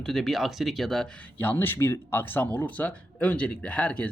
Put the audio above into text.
Bir aksilik ya da yanlış bir aksam olursa öncelikle herkes.